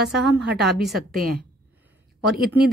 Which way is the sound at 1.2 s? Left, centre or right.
Right.